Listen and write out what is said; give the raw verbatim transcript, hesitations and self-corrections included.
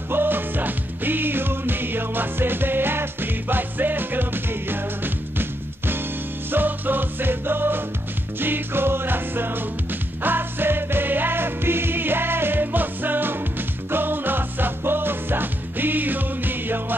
Força e união, a C B F vai ser campeã. Sou torcedor de coração, a C B F é emoção. Com nossa força e união, a